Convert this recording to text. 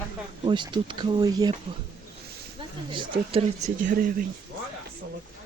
Ось тут кого є по 130 гривень.